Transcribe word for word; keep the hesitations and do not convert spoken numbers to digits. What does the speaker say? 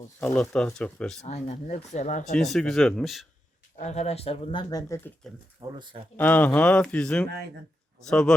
Allah daha çok versin. Aynen, ne güzel arkadaşlar. Cinsi güzelmiş. Arkadaşlar bundan ben de diktim olursa. Aha, bizim Günaydın. sabah.